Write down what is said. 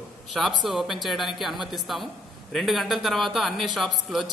Shops open చేయడానికి అనుమతిస్తాము. 2 గంటల తర్వాత అన్ని షాప్స్ క్లోజ్.